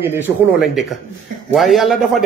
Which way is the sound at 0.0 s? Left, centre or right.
Centre.